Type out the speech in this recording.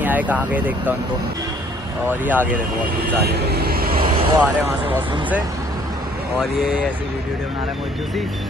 आए, कहाँ गए देखता हूँ उनको। और ये आगे देखो वॉशरूम से आगे वो आ रहे हैं वहाँ से वॉशरूम से। और ये ऐसी वीडियो बना रहे हैं मोजू सी।